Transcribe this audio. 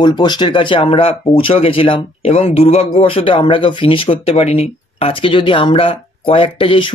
গোলপোস্টের কাছে আমরা পৌঁছেও গেছিলাম এবং দুর্ভাগ্যবশত আমরা কেউ ফিনিশ করতে পারিনি। আজকে যদি আমরা কয়েকটা যেই